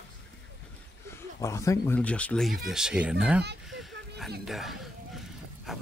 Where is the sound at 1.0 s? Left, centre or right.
Centre.